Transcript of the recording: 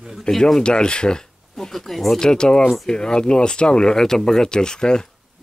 Идем дальше. О, вот это вам одну оставлю, это богатырская.